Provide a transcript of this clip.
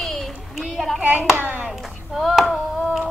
We are Kenyans. Oh.